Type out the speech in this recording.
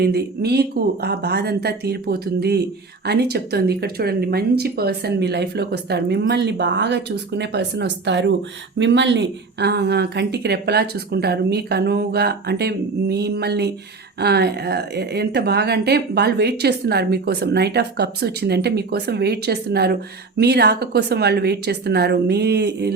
మీకు ఆ బాధ అంతా తీరిపోతుంది అని చెప్తుంది. ఇక్కడ చూడండి, మంచి పర్సన్ మీ లైఫ్లోకి వస్తారు. మిమ్మల్ని బాగా చూసుకునే పర్సన్ వస్తారు. మిమ్మల్ని కంటికి రెప్పలా చూసుకుంటారు. మీకు అనువుగా, అంటే మిమ్మల్ని ఎంత బాగా అంటే వాళ్ళు వెయిట్ చేస్తున్నారు మీకోసం. Knight of cups వచ్చిందంటే మీకోసం వెయిట్ చేస్తున్నారు. మీ రాక కోసం వాళ్ళు వెయిట్ చేస్తున్నారు. మీ